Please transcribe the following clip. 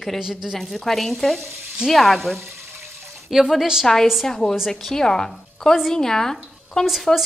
De 240 de água. E eu vou deixar esse arroz aqui, ó, cozinhar como se fosse